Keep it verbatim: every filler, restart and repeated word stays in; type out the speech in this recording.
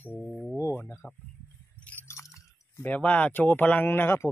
โอ้นะครับ แบบว่าโชว์พลังนะครับผม